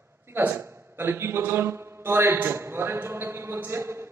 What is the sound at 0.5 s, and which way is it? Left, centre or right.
A man's voice, right.